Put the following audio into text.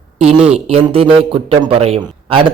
ഇനി എന്തിനെ കുറ്റം പറയും?